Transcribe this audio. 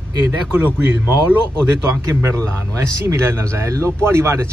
Ed eccolo qui il molo, ho detto anche merlano, è simile al nasello, può arrivare a